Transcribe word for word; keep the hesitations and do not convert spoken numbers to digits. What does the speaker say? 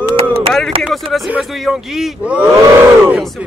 Barulho quem gostou das rimas do Youngui. É isso.